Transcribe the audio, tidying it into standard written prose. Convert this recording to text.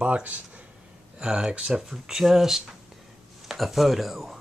Box, except for just a photo.